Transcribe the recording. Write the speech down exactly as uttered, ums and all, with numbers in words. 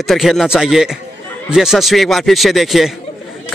बेहतर खेलना चाहिए। यशस्वी एक बार फिर से देखिए।